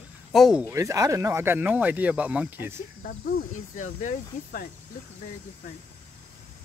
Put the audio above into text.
Oh, I don't know. I got no idea about monkeys. I think baboon is very different. Look very different.